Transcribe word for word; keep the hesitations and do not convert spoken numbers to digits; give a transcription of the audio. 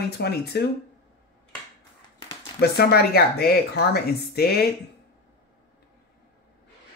twenty-two. But somebody got bad karma instead.